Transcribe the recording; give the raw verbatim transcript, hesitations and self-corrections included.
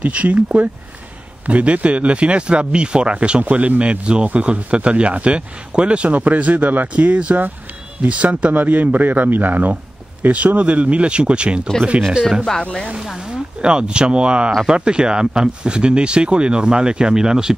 Venticinque. Vedete le finestre a bifora, che sono quelle in mezzo, tagliate, quelle sono prese dalla chiesa di Santa Maria in Brera a Milano e sono del millecinquecento, cioè, le finestre. A rubarle a Milano? No, diciamo, a, a parte che a, a, nei secoli è normale che a Milano si